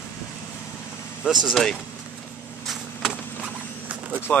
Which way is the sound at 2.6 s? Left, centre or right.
Centre.